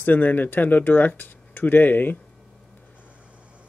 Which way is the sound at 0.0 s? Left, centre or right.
Left.